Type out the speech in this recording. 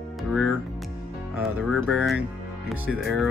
The rear bearing, you can see the arrow.